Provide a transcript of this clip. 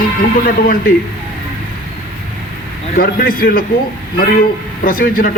ఉంటున్నటువంటి గర్భిణీ స్త్రీలకు మరియు ప్రసవించినటువంటి.